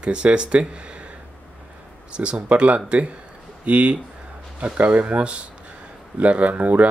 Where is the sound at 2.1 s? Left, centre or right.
Right.